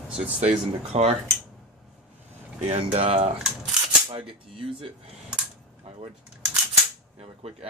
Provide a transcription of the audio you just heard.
So it stays in the car. And if I get to use it, I would have a quick